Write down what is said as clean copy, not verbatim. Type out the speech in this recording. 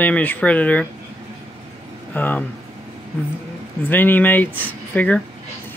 Image Predator Vinimates figure.